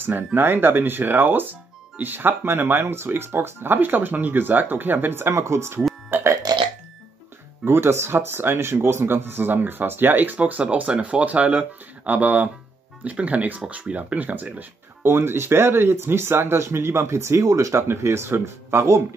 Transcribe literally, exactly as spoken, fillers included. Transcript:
Nennt. Nein, da bin ich raus. Ich habe meine Meinung zu Xbox, habe ich glaube ich noch nie gesagt. Okay, dann werde ich es einmal kurz tun. Gut, das hat's eigentlich im Großen und Ganzen zusammengefasst. Ja, Xbox hat auch seine Vorteile, aber ich bin kein Xbox-Spieler, bin ich ganz ehrlich. Und ich werde jetzt nicht sagen, dass ich mir lieber einen P C hole statt eine P S fünf. Warum?